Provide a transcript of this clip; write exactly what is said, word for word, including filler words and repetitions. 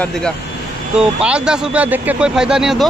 कर देगा। तो पाँच दस रुपया देख के कोई फायदा नहीं है दोस्त।